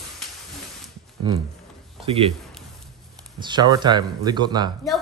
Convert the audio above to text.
Sige. It's shower time. Ligo na. No.